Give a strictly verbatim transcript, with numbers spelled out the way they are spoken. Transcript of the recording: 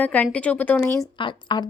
కంటి చూపుతోనే.